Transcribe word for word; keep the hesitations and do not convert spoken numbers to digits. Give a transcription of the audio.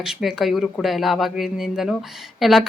ಲಕ್ಷ್ಮಿ ಅಕ್ಕ ಇವರು ಕೂಡ ಎಲ್ಲ ಆವಾಗಿನಿಂದನೂ ಎಲ್ಲ.